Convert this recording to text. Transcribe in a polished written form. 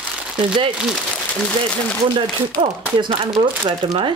Eine seltene Wundertüte. Oh, hier ist eine andere Rückseite mal.